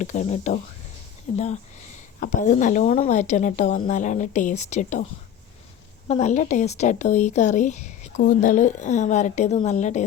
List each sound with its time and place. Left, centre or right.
0.0 s a woman's voice: left
6.1 s speech: left